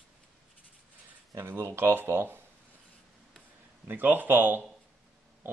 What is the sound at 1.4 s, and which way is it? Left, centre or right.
Speech, right.